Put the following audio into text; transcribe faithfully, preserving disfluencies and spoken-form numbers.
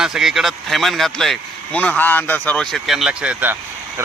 सगळीकडे थैमान घातलंय, म्हणून हा अंदाज सर्व शेतकऱ्यांना लक्षात यायचा.